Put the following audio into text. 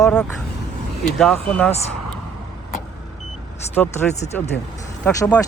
І дах у нас 131. Так що бачите.